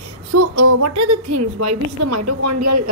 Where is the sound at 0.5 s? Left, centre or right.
Right.